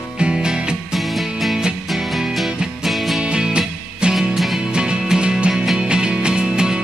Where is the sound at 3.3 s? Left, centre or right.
Right.